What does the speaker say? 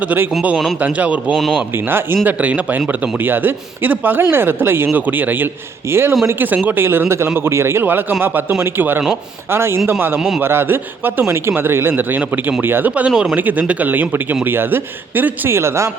மயிலாடுதுறை, கும்பகோணம், தஞ்சாவூர் போகணும் அப்படின்னா இந்த ட்ரெயினை பயன்படுத்த முடியாது. இது பகல் நேரத்தில் இயங்கக்கூடிய ரயில். 7 மணிக்கு செங்கோட்டையிலிருந்து கிளம்பக்கூடிய ரயில் வழக்கமாக 10 மணிக்கு வரணும். ஆனால் இந்த மாதமும் வராது. 10 மணிக்கு மதுரையில் இந்த ட்ரெயினை பிடிக்க முடியாது. 11 மணிக்கு திண்டுக்கல்லையும் பிடிக்க முடியாது. திருச்சியில் தான்.